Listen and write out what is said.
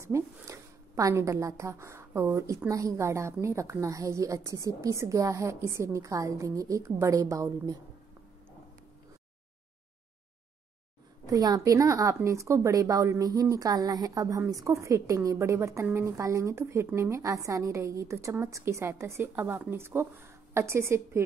इसमें पानी डाला था और इतना ही गाढ़ा आपने रखना है। ये अच्छे से पिस गया है, इसे निकाल देंगे एक बड़े बाउल में। तो यहाँ पे ना आपने इसको बड़े बाउल में ही निकालना है। अब हम इसको फेंटेंगे, बड़े बर्तन में निकालेंगे तो फेंटने में आसानी रहेगी। तो चम्मच की सहायता से अब आपने इसको अच्छे से फेंट।